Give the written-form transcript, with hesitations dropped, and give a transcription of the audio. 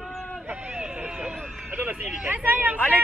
I don't see if you can.